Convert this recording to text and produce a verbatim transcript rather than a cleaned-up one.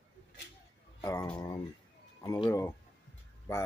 Um, I'm a little